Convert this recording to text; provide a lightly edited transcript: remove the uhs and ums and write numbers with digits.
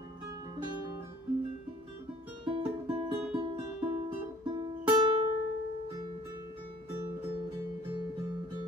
(no speech)